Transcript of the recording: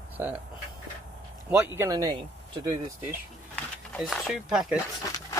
So what you're going to need to do this dish is 2 packets.